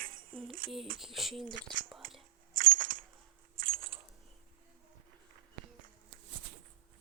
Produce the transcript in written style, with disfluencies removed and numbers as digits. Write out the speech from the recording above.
İyi, iki kişi indirdik bari.